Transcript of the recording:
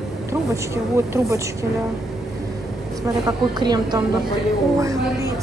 Трубочки, вот трубочки, да. Смотри, какой крем там. Ой, рулет.